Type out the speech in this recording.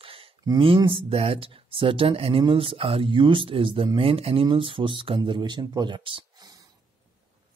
Means that certain animals are used as the main animals for conservation projects.